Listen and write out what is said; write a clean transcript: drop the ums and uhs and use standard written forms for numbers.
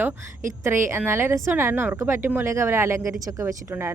ഇത്രയും നല്ല രസമുണ്ടായിരുന്നു. അവർക്ക് പറ്റും പോലെയൊക്കെ അവർ അലങ്കരിച്ചൊക്കെ വെച്ചിട്ടുണ്ടായിരുന്നു.